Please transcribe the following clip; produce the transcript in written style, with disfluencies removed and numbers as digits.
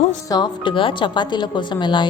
సాఫ్ట్గా చపాతీల కోసం ఎలా